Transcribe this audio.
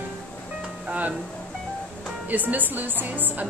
Is Miss Lucy's a